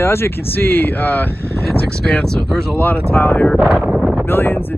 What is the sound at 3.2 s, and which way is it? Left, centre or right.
Speech, left.